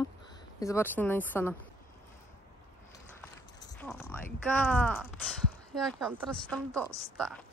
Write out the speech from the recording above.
I zobaczcie na Nissana. Oh my god. Jak mam teraz się tam dostać?